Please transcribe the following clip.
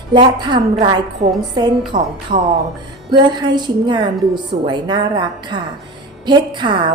และทำลายโค้งเส้นของทอง เพื่อให้ชิ้นงานดูสวยน่ารักค่ะ เพชรขาว